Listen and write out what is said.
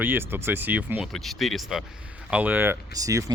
Є, то це CF Moto 400, але CF.